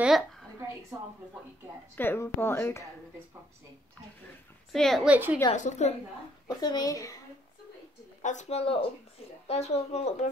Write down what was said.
It. And a great example of what you get. Getting reported. With this property. So yeah, literally guys, look at me. That's one of my little brother.